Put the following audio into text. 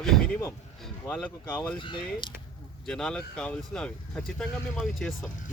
అవి మినిమం వాళ్ళకు కావాల్సినవి, జనాలకు కావాల్సిన అవి ఖచ్చితంగా మేము అవి చేస్తాం.